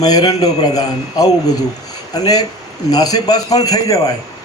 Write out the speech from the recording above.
એરંડો પ્રધાન, આવું બધું. અને નાસીપાસ પણ થઈ જવાય.